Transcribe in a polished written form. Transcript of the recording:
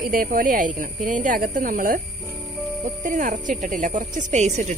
ഇതേപോലെ ആയിരിക്കണം. പിന്നെ ഇതിന്റെ അകത്ത് നമ്മൾ ഒത്തിരി നിറച്ചിട്ടിട്ടില്ല, കുറച്ച് സ്പേസ് ഇട്ടിട്ട്.